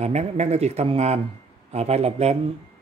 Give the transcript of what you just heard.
Magnetic ทำงาน Pilot Blank.